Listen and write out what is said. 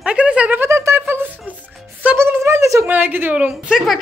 Arkadaşlar Rafadan Tayfalı sabunumuz ben de çok merak ediyorum. Sık bakalım.